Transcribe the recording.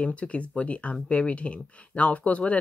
Took his body and buried him. Now, of course, what